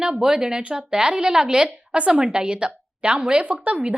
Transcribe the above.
बळ देण्याच्या तयारीला लागलेत असं म्हणता येतं. त्यामुळे फक्त